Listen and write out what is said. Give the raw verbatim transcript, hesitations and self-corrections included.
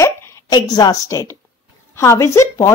Exhausted. How is it possible?